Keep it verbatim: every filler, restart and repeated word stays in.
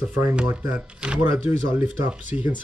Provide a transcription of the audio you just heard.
The frame like that. And what I do is I lift up so you can see.